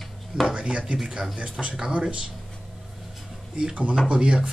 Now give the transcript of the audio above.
La avería típica de estos secadores, y como no podía